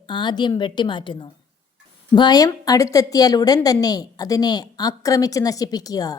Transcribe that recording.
ആദ്യം വെട്ടിമാറ്റുന്നു. ഭയം അടുത്തെത്തിയാൽ ഉടൻ തന്നെ അതിനെ ആക്രമിച്ച് നശിപ്പിക്കുക.